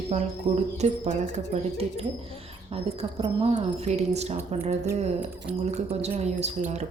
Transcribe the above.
பால் கொடுத்து பழக்கப்படுத்திட்டு அதுக்கப்புறமா feeding stop பண்ணுறது உங்களுக்கு கொஞ்சம் யூஸ்ஃபுல்லாக இருக்கும்.